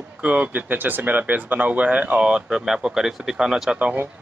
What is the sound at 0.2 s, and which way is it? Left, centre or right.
Speech, centre.